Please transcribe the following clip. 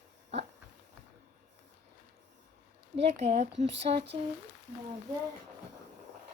Bir dakika ya, kum saati nerede?